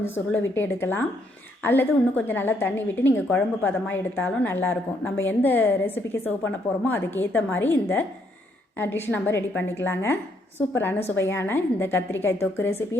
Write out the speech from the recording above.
சுருளை விட்டு எடுக்கலாம். அல்லது இன்னும் கொஞ்சம் நல்லா தண்ணி விட்டு நீங்கள் குழம்பு பதமாக எடுத்தாலும் நல்லாயிருக்கும். நம்ம எந்த ரெசிபிக்கு சர்வ் பண்ண போகிறோமோ அதுக்கேற்ற மாதிரி இந்த டிஷ் நம்ம ரெடி பண்ணிக்கலாங்க. சூப்பரான சுவையான இந்த கத்திரிக்காய் தொக்கு ரெசிபி.